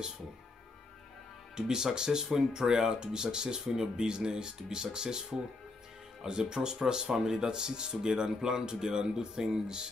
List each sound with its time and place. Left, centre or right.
1.6 s speech: centre
6.5 s speech: centre